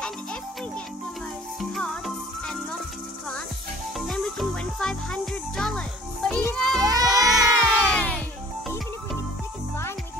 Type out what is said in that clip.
And if we get the most pods and moss plants, then we can win $500. Yay! Even if we get the thickest vine, we can